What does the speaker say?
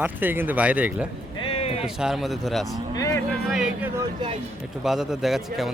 মাঠ থেকে কিন্তু বাইরে এগুলা একটু ছায়ার মধ্যে ধরে আছে। একটু বাজারে দেখাচ্ছি কেমন।